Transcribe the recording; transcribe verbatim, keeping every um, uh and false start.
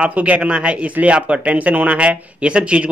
आपको क्या करना है, इसलिए आपका टेंशन होना है ये सब चीज।